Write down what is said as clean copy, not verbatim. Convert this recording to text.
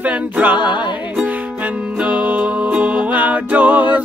And dry, and though our doors